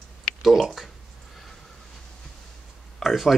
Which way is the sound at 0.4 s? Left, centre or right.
Centre.